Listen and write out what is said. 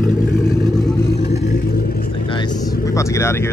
This thing nice. We're about to get out of here.